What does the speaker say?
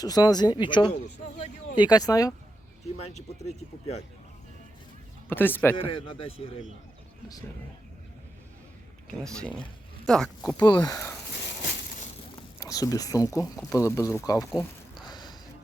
Що у нас від чого? І яка ціна його? Ті менші по 3, ті по 5. По 35, так? 4 на 10 гривень. Таке насіння. Так, купили собі сумку, купили безрукавку.